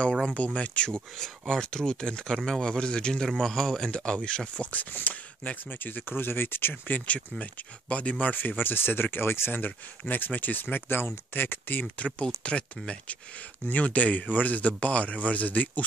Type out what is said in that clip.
Rumble match, R-Truth and Carmella versus Jinder Mahal and Alicia Fox. Next match is the Cruiserweight Championship match, Buddy Murphy versus Cedric Alexander. Next match is SmackDown Tag Team Triple Threat match, New Day versus The Bar versus the